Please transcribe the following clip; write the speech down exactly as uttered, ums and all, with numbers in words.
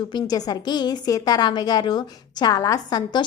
చూపించేసరికి సీతారామయ్య గారు చాలా సంతోష.